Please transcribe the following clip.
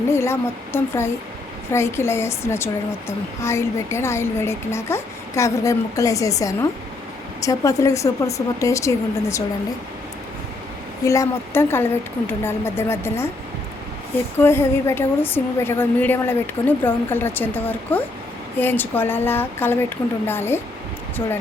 ఇలా మొత్తం ఫ్రైకి ఇలా వేస్తున్నా చూడండి. మొత్తం ఆయిల్ పెట్టాను. ఆయిల్ వేడెక్కినాక కాకరకాయ ముక్కలు వేసేసాను. చపాతీలకు సూపర్ సూపర్ టేస్టీగా ఉంటుంది చూడండి. ఇలా మొత్తం కలబెట్టుకుంటుండాలి మధ్య మధ్యన. ఎక్కువ హెవీ పెట్టకూడదు, సిమ్ పెట్టకూడదు, మీడియంలో పెట్టుకొని బ్రౌన్ కలర్ వచ్చేంత వరకు వేయించుకోవాలి. అలా కలబెట్టుకుంటూ ఉండాలి చూడండి.